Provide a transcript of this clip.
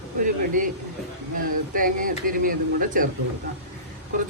ഒരു പിടി തേങ്ങ തിരുമിയതും കൂടെ ചേർത്ത് കൊടുക്കാം. കുറച്ച്.